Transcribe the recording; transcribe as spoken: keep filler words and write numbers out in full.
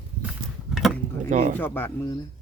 แบ่งก่อน ก็ นี่ชอบบาดมือนะ